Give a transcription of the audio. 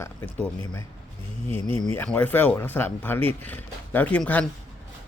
เป็นตัวนี้ไหม นี่มีหอไอเฟลลักษณะเป็นปารีสแล้วที่สำคัญ